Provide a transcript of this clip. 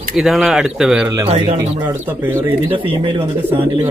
ഇതാണ് അടുത്ത പേരല്ലേ? ഇതാണ് നമ്മുടെ അടുത്ത പേർ. ഇതിന്റെ ഫീമെയിൽ വന്നിട്ട് സാൻഡിൽ.